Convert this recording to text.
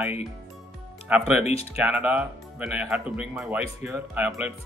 After I reached Canada, when I had to bring my wife here, I applied